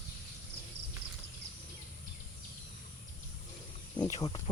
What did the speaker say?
ঝটপট।